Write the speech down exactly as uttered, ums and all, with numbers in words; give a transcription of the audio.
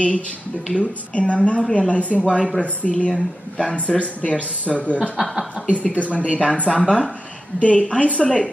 The glutes, and I'm now realizing why Brazilian dancers, they are so good. It's because when they dance samba, they isolate.